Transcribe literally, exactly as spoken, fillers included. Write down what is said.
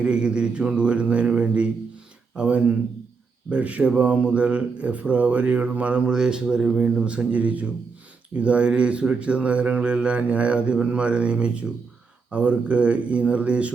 തിരിച്ചു കൊണ്ടുവരുന്നതിനു വേണ്ടി അവൻ ബേർശേബ മുതൽ എഫ്രാ വരെയുള്ള മലമ്പ്രദേശം വരെ വീണ്ടും സഞ്ചരിച്ചു. യൂദായിലെ സുരക്ഷിത നഗരങ്ങളിലെല്ലാം ന്യായാധിപന്മാരെ നിയമിച്ചു. അവർക്ക് ഈ നിർദ്ദേശവും.